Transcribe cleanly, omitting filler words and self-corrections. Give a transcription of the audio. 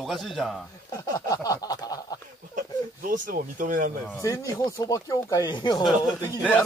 おかしいじゃん。どうしても認められないです。全日本そば協会をね。